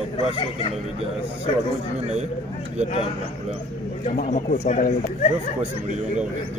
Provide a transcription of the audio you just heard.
Kuba Sheikh emabega si walungi nnyo, naye bijatambula mpola. Amakubo twagalayo. Of course, muliro nga bulijjo.